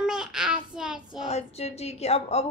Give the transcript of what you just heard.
ऐसे ऐसे। अच्छा ठीक है, अब।